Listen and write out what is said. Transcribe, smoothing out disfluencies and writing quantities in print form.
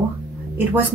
It was